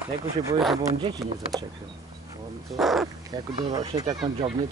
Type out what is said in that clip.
Ja się boję, żeby on dzieci nie zaczepił. Bo on to jak dorośnie, to jak on dziobnie,